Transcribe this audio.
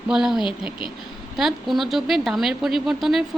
বলা হয়ে থাকে। অর্থাৎ কোনো দ্রব্যের দামের পরিবর্তনের।